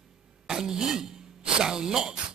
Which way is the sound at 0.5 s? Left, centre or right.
Centre.